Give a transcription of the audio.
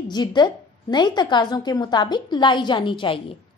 जिद्दत नए तकाज़ों के मुताबिक लाई जानी चाहिए।